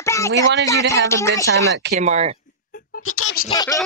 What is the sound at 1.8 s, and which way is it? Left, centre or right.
Speech, right.